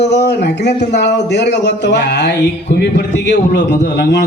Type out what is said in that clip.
ನಾಕಿನೇ ತಿಂದಾಳ, ದೇವ್ರಿಗೆ ಗೊತ್ತವ. ಈ ಕುವಿ ಬಡ್ತಿಗೆ ಹುಲ್ಲು ಮೊದಲು ಲಂಗಮಾಣ.